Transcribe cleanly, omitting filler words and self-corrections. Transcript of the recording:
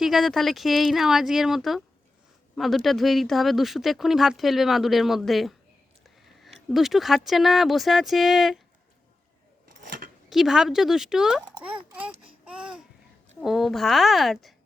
ঠিক আছে, তাহলে খেয়েই নাও আজকের মতো। মাদুরটা ধুয়ে দিতে হবে। দুষ্টু তো এক্ষুনি ভাত ফেলবে মাদুরের মধ্যে। দুষ্টু খাচ্ছে না, বসে আছে। কি ভাবছো দুষ্টু? ও ভাত।